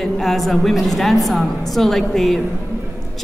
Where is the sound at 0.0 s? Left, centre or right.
Centre.